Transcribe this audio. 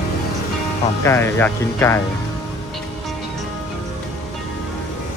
หอมไก่อยากกินไก่